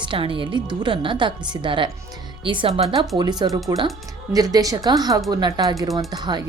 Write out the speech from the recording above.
ಠಾಣೆಯಲ್ಲಿ ದೂರನ್ನ ದಾಖಲಿಸಿದ್ದಾರೆ. ಈ ಸಂಬಂಧ ಪೊಲೀಸರು ಕೂಡ ನಿರ್ದೇಶಕ ಹಾಗೂ ನಟ ಆಗಿರುವಂತಹ